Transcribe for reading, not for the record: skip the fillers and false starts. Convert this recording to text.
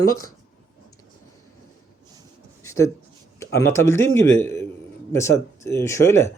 Bak. İşte anlatabildiğim gibi mesela şöyle.